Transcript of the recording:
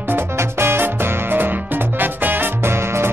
(no speech)